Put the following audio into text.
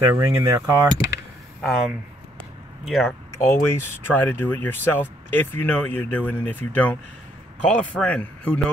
Their ring in their car. Yeah, always try to do it yourself if you know what you're doing, and if you don't, call a friend who knows.